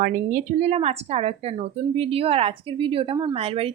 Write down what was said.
Morning নিয়ে চলে এলাম আজকে আরও একটা নতুন ভিডিও। আর আজকের ভিডিওটা আমার মায়ের বাড়ি।